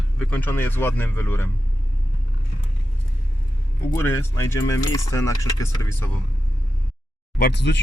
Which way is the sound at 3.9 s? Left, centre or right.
Centre.